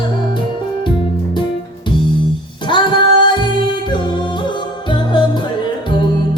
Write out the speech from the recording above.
사나이 두 뺨을.